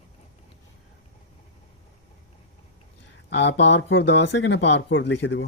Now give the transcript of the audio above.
আর পাওয়ার 4 দেওয়া আছে, এখানে পাওয়ার 4 লিখে দেবো।